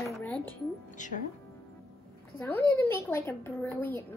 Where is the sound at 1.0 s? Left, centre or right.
Left.